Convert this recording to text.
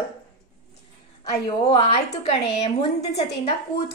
ಅಯ್ಯೋ ಆಯ್ತು ಕಣೆ, ಮುಂದಿನ ಸತಿಯಿಂದ ಕೂತ್.